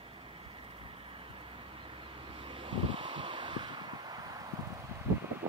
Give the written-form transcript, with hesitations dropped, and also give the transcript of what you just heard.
(no speech)